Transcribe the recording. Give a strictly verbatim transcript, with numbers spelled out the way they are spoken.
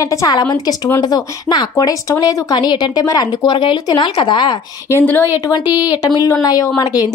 అంటే చాలా మందికి ఇష్టం ఉండదు, నాకు కూడా ఇష్టం లేదు. కానీ ఏంటంటే మరి అన్ని కూరగాయలు తినాలి కదా, ఎందులో ఎటువంటి విటమిన్లు ఉన్నాయో మనకి ఏం.